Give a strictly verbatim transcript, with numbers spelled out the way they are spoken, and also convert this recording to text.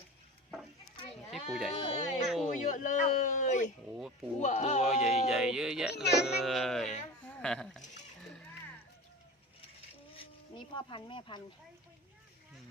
ที่ปูใหญ่โอ้ ปูเยอะเลย โอ้ปูตัวใหญ่ๆเยอะแยะเลย นี่พ่อพันธุ์แม่พันธุ์